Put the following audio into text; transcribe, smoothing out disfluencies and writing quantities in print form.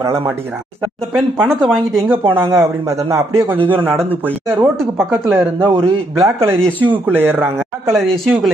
மாட்டிக்கிறாங்க. அந்த பெண் பணத்தை வாங்கிட்டு எங்க போனாங்க அப்படின்னு பார்த்தோம்னா அப்படியே கொஞ்சம் தூரம் நடந்து போய் ரோட்டுக்கு பக்கத்துல இருந்த ஒரு பிளாக் கலர் எஸ்யூக்குள்ள ஏறுறாங்க. Black colour எஸ்யூக்குள்ள.